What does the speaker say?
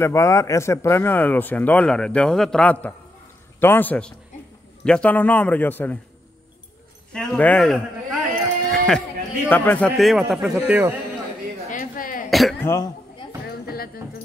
Les va a dar ese premio de los $100. De eso se trata. Entonces, ya están los nombres, Jocelyn. De ellos. Está pensativo, está pensativo. Jefe, pregúntele a Tuntún.